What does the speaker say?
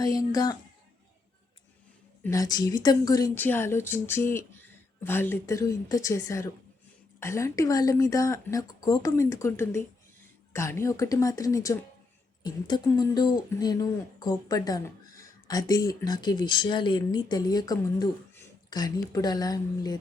స్వయంగా నా జీవితం గురించి ఆలోచించి వాళ్ళిద్దరూ ఇంత చేశారు. అలాంటి వాళ్ళ మీద నాకు కోపం ఎందుకుంటుంది? కానీ ఒకటి మాత్రం నిజం, ఇంతకు ముందు నేను కోప్పడ్డాను. అది నాకు ఈ విషయాలు ఎన్నీ తెలియక ముందు. కానీ ఇప్పుడు అలా ఏం లేదు.